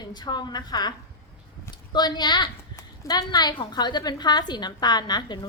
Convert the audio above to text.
หนึ่งช่องนะคะ ตัวเนี้ย ด้านในของเขาจะเป็นผ้าสีน้ำตาลนะเดี๋ยว